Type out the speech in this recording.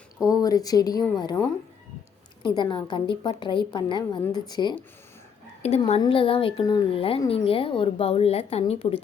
ஒவ்வொரு செடியும் வரும். இதை நான் கண்டிப்பாக ட்ரை பண்ணேன், வந்துச்சு. இது மண்ணில் தான் வைக்கணும்னு இல்லை, நீங்கள் ஒரு பவுலில் தண்ணி பிடிச்சி.